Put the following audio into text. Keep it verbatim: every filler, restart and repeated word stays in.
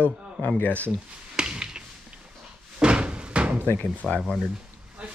I'm guessing. I'm thinking five hundred.